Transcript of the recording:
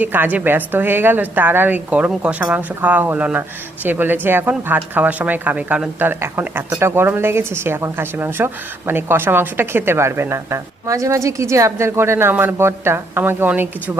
কাজে ব্যস্ত হয়ে গেল, তার আর ওই গরম কষা মাংস খাওয়া হলো না। সে বলেছে এখন ভাত খাওয়ার সময় খাবে, কারণ তার এখন এতটা গরম লেগেছে, সে এখন খাসি মাংস মানে কষা মাংসটা খেতে পারবে না। মাঝে মাঝে কি যে আবদার করে না আমার বরটা, আমাকে অনেক কিছু।